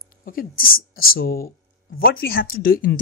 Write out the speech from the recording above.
Okay, so what we have to do in